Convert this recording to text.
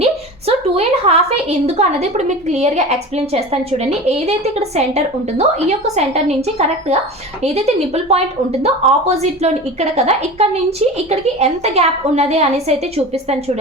So 2.5 ఎందుకు అన్నది ఇప్పుడు మీకు క్లియర్గా ఎక్స్ప్లెయిన్ చేస్తాను చూడండి. ఏదైతే ఇక్కడ సెంటర్ ఉంటుందో ఈ యొక్క సెంటర్ నుంచి కరెక్ట్గా ఏదైతే నిపుల్ పాయింట్ ఉంటుందో ఆపోజిట్లో ఇక్కడ కదా, ఇక్కడ నుంచి ఇక్కడికి ఎంత గ్యాప్ ఉన్నది అనేసి అయితే చూపిస్తాను చూడండి.